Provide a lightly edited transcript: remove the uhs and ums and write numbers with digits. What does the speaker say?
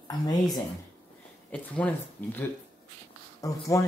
Amazing. It's one of